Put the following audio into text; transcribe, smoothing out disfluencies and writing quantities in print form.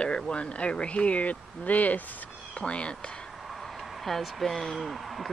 One over here, this plant has been